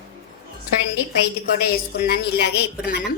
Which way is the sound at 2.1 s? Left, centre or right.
Left.